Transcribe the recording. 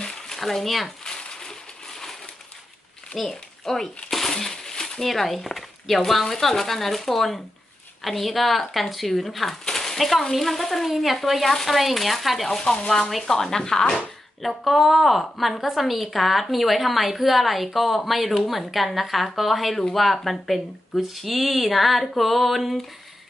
อะไรเนี่ย นี่ โอ้ย นี่อะไร เดี๋ยววางไว้ก่อนแล้วกันนะทุกคน อันนี้ก็กันชื้นค่ะ ในกล่องนี้มันก็จะมีเนี่ยตัวยัดอะไรอย่างเงี้ยค่ะ เดี๋ยวเอากล่องวางไว้ก่อนนะคะ แล้วก็มันก็จะมีการ์ด มีไว้ทำไมเพื่ออะไรก็ไม่รู้เหมือนกันนะคะ ก็ให้รู้ว่ามันเป็นกุชชี่นะทุกคน